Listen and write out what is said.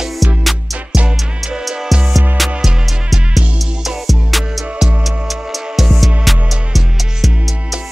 (no speech)